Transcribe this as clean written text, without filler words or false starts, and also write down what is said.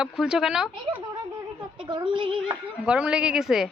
সব খুলছো কেন? গরম লেগে গেছে। গরম লেগে গেছে।